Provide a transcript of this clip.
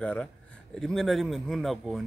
Rimwe na rimwe ntunagonde.